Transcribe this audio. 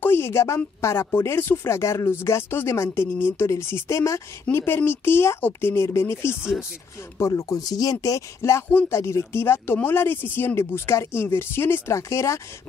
Llegaban para poder sufragar los gastos de mantenimiento del sistema ni permitía obtener beneficios. Por lo consiguiente, la Junta Directiva tomó la decisión de buscar inversión extranjera.